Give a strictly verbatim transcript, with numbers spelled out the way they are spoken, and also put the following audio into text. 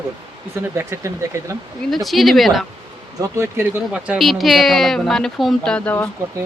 পিছনের ব্যাক সাইডটা আমি দেখাই দিলাম, কিন্তু ছিঁড়বে না। যত ওয়েট ক্যারি করো বাচ্চা পিঠে মানে ফোমটা দেওয়া। করতে।